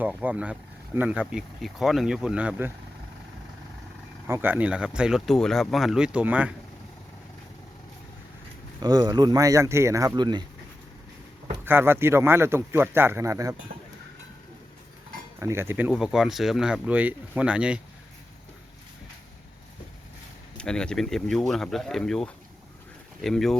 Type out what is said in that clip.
อกพร้อมนะครับอันนั้นครับอีกข้อหนึ่งอยู่พุ่นนะครับเด้อ เฮากะนี่แหละครับใส่รถตู้แล้วครับว่าหันลุยตัวมา เออรุ่นไม้ย่างเท่นะครับ รุ่นนี้ คาดว่าตีดออกมาแล้วต้องจวดจ้าดขนาดนะครับ อันนี้ก็จะเป็นอุปกรณ์เสริมนะครับโดยหัวหน้าใหญ่ อันนี้ก็จะเป็น MU นะครับเด้อ MU MU.